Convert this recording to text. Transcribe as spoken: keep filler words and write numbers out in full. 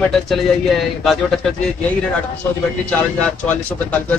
में टच चले जाइए, गाजियाबाद टच कर दीजिए, यही रेट अड़तीस सौ की बैटरी चार हज़ार, चौवालीस सौ, पैंतालीस।